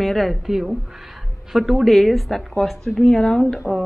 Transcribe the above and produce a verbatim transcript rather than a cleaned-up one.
में रहती हूँ for two days that costed me around.